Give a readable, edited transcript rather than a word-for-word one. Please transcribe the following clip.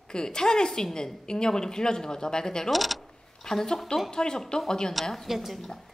찾아낼 수 있는 능력을 좀 길러주는 거죠. 말 그대로 반응 속도, 처리 속도 어디였나요? 이쪽입니다.